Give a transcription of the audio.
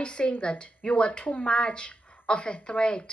Saying that you are too much of a threat.